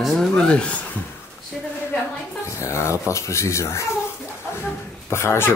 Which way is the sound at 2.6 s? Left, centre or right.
Left.